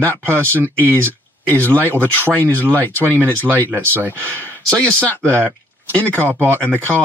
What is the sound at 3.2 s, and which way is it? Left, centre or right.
Speech, right.